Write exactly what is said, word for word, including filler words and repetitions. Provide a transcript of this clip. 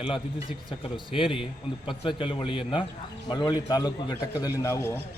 ಎಲ್ಲ ಅತಿಥಿ ಶಿಕ್ಷಕರು ಸೇರಿ ಒಂದು ಪತ್ರ ಚಳವಳಿಯನ್ನು ಮಳವಳ್ಳಿ ತಾಲೂಕು ಘಟಕದಲ್ಲಿ ನಾವು.